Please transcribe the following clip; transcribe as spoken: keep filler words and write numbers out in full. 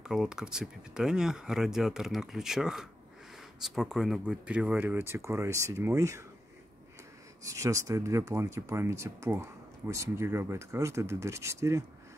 Колодка в цепи питания, радиатор на ключах. Спокойно будет переваривать и Core i семь. Сейчас стоит две планки памяти по восемь гигабайт каждая, D D R четыре.